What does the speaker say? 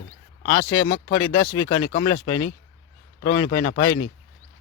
આ છે મગફળી 10 વીઘાની કમલેશભાઈની, પ્રવીણભાઈના ભાઈની.